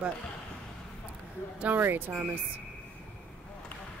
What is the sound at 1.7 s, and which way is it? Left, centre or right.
Speech, right.